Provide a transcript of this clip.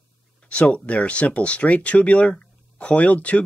So there are simple straight tubular, coiled tubular,